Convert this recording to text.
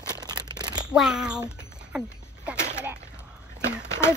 Wow. I'm gonna get it. I